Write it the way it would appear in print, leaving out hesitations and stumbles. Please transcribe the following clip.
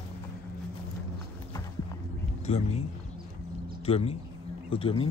Dominee? Dominee? Wil Dominee?